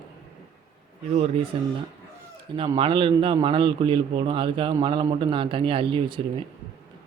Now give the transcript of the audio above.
இது ஒரு ரீசன் தான். ஏன்னா மணல் இருந்தால் மணல் குளியல் போடும். அதுக்காக மணலை மட்டும் நான் தனியாக அள்ளி வச்சுருவேன்.